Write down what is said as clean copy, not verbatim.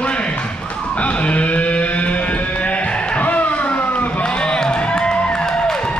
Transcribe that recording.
Ring, Alex Irvine.